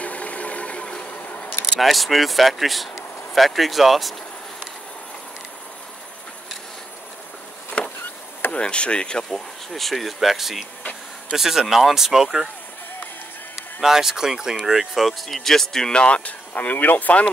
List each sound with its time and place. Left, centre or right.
0.0 s a sound: left
1.8 s speech: centre
7.8 s insect: left
8.5 s speech: left
9.3 s speech: centre
10.8 s vehicle: left
11.3 s speech: centre
13.7 s speech: centre; by 17.2 s left